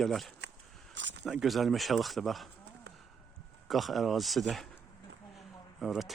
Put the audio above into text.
Gələr. Nə gözəl meşəlikdir bax. Qax ərazisidir. Ora.